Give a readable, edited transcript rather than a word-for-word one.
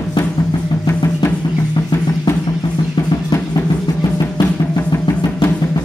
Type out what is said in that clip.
(no speech)